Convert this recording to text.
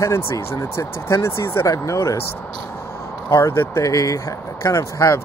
Tendencies, and the tendencies that I've noticed are that they kind of have